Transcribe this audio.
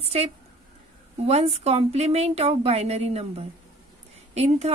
Step, one's complement of binary number. In third